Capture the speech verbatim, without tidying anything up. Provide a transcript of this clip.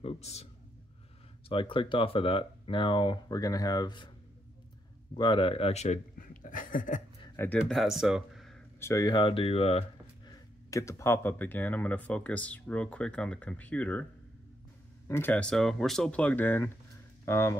Oops. So I clicked off of that. Now we're gonna have, I'm glad I actually I did that, so show you how to uh, get the pop-up again. I'm gonna focus real quick on the computer. Okay, so we're still plugged in. Um,